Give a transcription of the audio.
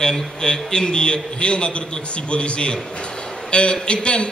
En Indië heel nadrukkelijk symboliseert. Ik ben